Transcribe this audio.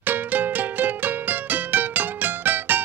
(no speech)